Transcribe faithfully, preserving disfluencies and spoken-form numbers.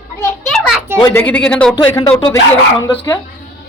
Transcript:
দেখতেই পাচ্ছি। কই দেখি দেখি, এখানটা ওঠো, এখানটা ওঠো, দেখি এবার সন্দেশকে।